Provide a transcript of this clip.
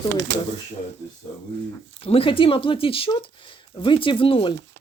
Кто это? Обращаетесь, а вы Мы хотим оплатить счет, выйти в ноль.